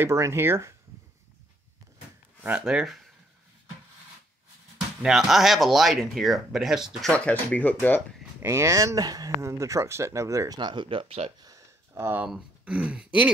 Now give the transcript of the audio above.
In here, right there. Now I have a light in here, but the truck has to be hooked up, and the truck's sitting over there. It's not hooked up. So, anyway.